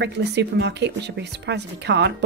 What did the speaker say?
Regular supermarket, which I'd be surprised if you can't.